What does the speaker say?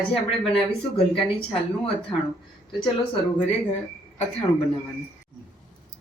આજે આપણે બનાવીશું ગલકાની છાલનું અથાણું. તો ચલો શરૂ કરીએ અથાણું બનાવવાનું.